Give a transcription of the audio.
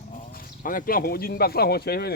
เอาในกล้องผมยินบ้างกล้องผมเฉยไหมเนี่ย